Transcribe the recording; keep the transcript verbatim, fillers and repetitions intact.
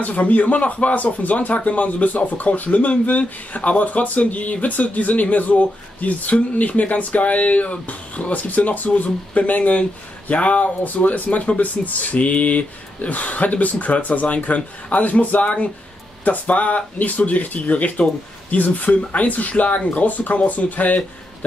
Familie immer noch was auf den Sonntag, wenn man so ein bisschen auf der Couch lümmeln will. Aber trotzdem, die Witze, die sind nicht mehr so, die zünden nicht mehr ganz geil. Pff, was gibt's denn noch so, so bemängeln? Ja, auch so, ist manchmal ein bisschen zäh, hätte ein bisschen kürzer sein können. Also ich muss sagen, das war nicht so die richtige Richtung, diesen Film einzuschlagen, rauszukommen aus dem Hotel.